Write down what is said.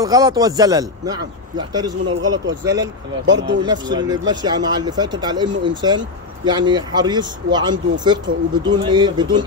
الغلط والزلل. نعم، يحترز من الغلط والزلل. برضه نفس اللي ماشي مع اللي فاتت، على انه إنسان يعني حريص وعنده فقه وبدون إيه، بدون.